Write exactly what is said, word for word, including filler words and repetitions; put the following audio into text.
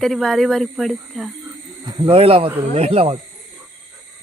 तरी बारीक बारीक पडता. लय लांब लय लांब.